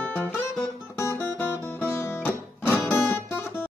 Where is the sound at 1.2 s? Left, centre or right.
Left.